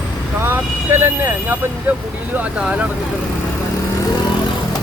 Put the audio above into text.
കാക്കലെന്നെ. ഞാൻ ഇപ്പൊ എന്റെ കുടിയിൽ ആ ചാല അടങ്ങിട്ടുണ്ട്.